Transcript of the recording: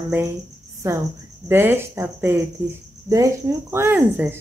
Também são 10 tapetes, 10 mil kwanzas.